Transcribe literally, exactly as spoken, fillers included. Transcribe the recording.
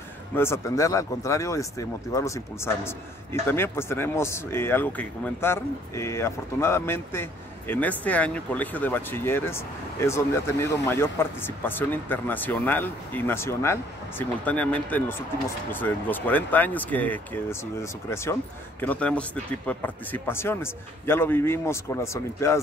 No desatenderla, al contrario, este, motivarlos, impulsarlos. Y también pues tenemos eh, algo que comentar. Eh, afortunadamente, en este año Colegio de Bachilleres es donde ha tenido mayor participación internacional y nacional simultáneamente en los últimos, pues, en los cuarenta años que, que de su, de su creación, que no tenemos este tipo de participaciones. Ya lo vivimos con las Olimpiadas.